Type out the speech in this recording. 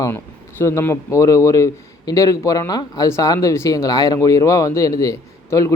ஆகணும். ஸோ நம்ம ஒரு இன்டர்வியூக்கு போகிறோம்னா அது சார்ந்த விஷயங்கள் 1000 கோடி ரூபா வந்து என்னது தொழில்.